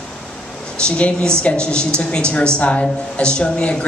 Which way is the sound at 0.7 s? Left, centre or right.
Left.